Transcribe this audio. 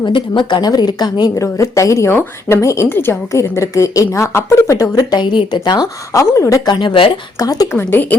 வந்து நம்ம கணவர் இருக்காங்கிற ஒரு தைரியம் நம்ம இந்திரஜாவுக்கு இருந்திருக்கு. ஏன்னா அப்படிப்பட்ட ஒரு தைரியத்தை தான் அவங்களோட கணவர் கார்த்திக் வந்து.